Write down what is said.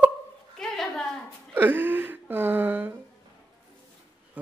क्या कर रहा है?